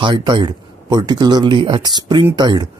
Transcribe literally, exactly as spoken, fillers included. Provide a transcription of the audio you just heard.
High tide, particularly at spring tide.